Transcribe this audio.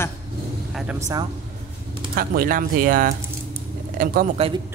260. H15 thì em có một cây vít.